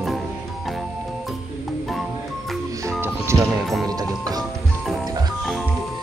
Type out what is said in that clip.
じゃあこちらのエアコン入れてあげようか。待ってな。